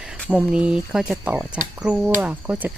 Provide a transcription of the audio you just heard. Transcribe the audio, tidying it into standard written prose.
มุมนี้ก็จะต่อจากครัวก็จะ